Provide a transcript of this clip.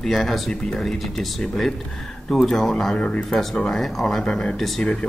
Disable disable သူ့ကိုကျွန်တော်လာပြီးတော့ refresh လုပ်လိုက်ရင် outline panel disable ဖြစ်။